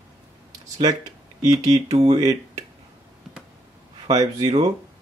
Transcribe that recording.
Select ET2850.